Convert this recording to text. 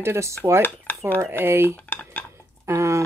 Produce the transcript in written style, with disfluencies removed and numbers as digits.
I did a swipe for a